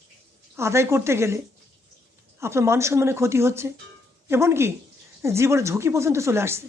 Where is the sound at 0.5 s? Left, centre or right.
Centre.